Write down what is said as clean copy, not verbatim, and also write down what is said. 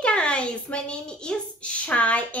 Guys, my name is Chay.